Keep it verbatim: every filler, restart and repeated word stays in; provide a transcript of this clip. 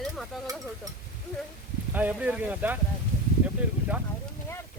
மற்றவங்களாம் சொல்லிட்டோம். ஆ, எப்படி இருக்குங்க அத்தா? எப்படி இருக்கு உஷா? அருமையா இருக்கு.